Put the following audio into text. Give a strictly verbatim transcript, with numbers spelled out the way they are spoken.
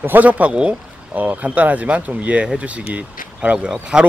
좀 허접하고 어, 간단하지만 좀 이해해 주시기 바라고요. 바로.